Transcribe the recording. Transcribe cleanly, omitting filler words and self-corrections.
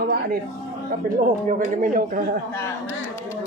ว่านี่ก็เป็นโรคเดียวกันจะไม่ยกนะ